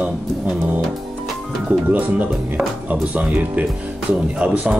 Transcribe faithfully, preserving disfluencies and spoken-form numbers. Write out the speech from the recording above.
あのこうグラスの中にね、アブサン入れて、そのにアブサン。